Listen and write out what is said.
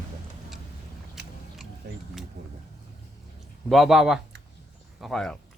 ใส่ดีโพดบ่ บ่ บ่ บ่ บ่ค่อยหรอก